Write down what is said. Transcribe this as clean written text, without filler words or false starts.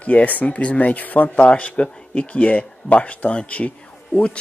Que é simplesmente fantástica e que é bastante útil.